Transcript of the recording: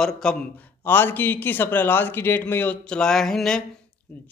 और कब, आज की 21 अप्रैल आज की डेट में यो चलाया है इन्हें।